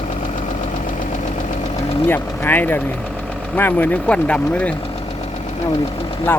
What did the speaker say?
เงียบหายแล้วนี่ มามื้อนี้ควันดำเลยเด้ มามื้อนี้เล่า